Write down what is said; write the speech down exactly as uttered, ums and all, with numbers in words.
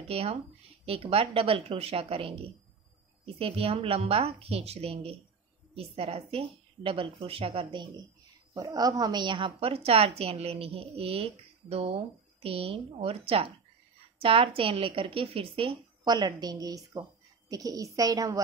के हम एक बार डबल क्रोशिया करेंगे। इसे भी हम लंबा खींच देंगे, इस तरह से डबल क्रोशिया कर देंगे। और अब हमें यहाँ पर चार चेन लेनी है, एक, दो, तीन और चार। चार चेन लेकर के फिर से पलट देंगे इसको। देखिए इस साइड हम।